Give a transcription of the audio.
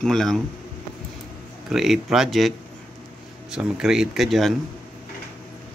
Mo lang, create project. So mag-create ka dyan.